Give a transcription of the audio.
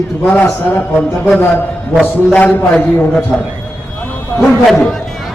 तुम्हाला असणारा पंतप्रधान वसुलदारी पाहिजे एवढं ठरलं. कोण पाहिजे?